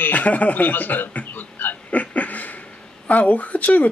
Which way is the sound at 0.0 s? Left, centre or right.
Left.